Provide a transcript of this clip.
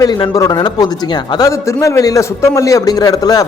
நண்பரோட நினப்பு வந்துச்சுங்க. அதாவது திருநெல்வேலியில சுத்தமல்லி அப்படிங்கிற இடத்துல